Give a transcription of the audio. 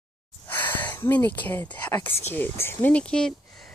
Minikid, X-Kid, Minikid.